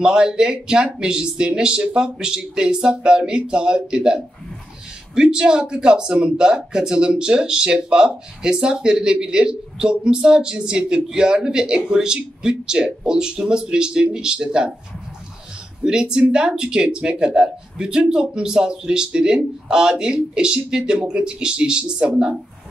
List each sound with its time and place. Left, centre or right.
0.0 s speech: centre
15.8 s speech: centre